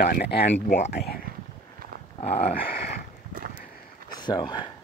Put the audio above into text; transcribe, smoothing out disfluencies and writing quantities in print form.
Done and why. So.